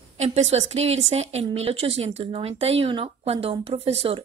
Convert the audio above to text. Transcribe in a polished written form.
Empezó a escribirse en 1891, cuando un profesor